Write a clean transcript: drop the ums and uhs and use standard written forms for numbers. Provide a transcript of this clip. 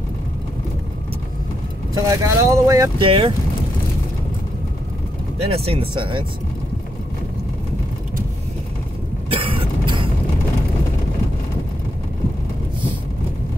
Till I got all the way up there. Then I seen the signs.